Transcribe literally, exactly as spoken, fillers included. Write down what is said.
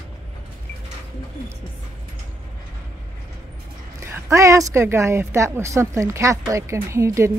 I asked a guy if that was something Catholic, and he didn't.